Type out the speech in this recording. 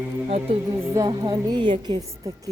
А тут взагалі якесь таке.